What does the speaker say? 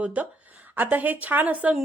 होतं. आता हे छान असं.